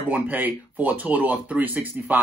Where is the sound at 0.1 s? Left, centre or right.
Right.